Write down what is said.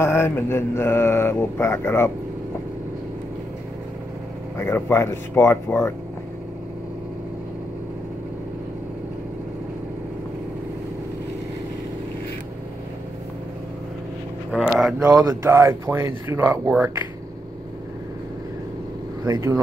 And then we'll pack it up. I gotta find a spot for it. No, the dive planes do not work. They do